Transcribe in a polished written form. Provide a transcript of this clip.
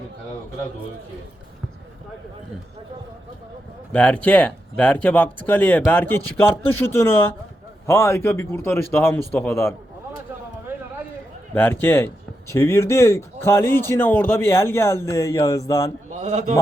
Karar o kadar doğru ki. Berke. Berke baktı kaleye. Berke çıkarttı şutunu. Harika bir kurtarış daha Mustafa'dan. Berke çevirdi. Kale içine orada bir el geldi Yağız'dan.